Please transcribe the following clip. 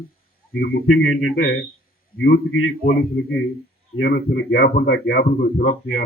ఇది ముఖ్యంగా ఏంటంటే యూత్కి పోలీసులకి ఏమైనా చిన్న గ్యాప్ ఉంటే ఆ గ్యాప్ను కొంచెం ఫిలప్ చేయాలి.